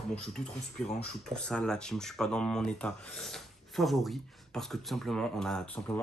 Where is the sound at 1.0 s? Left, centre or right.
Centre.